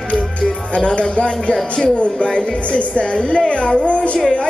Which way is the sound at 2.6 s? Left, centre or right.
Left.